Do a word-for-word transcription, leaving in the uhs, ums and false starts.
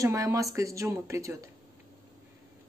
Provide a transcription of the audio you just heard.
Моя маска из Джума придет.